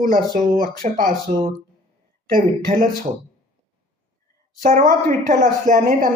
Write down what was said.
असो, अक्षता असो, ते विठ्ठलच होत. सर्वात विठ्ठल असल्याने त्यांना.